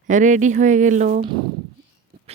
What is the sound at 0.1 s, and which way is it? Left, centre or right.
Speech, right.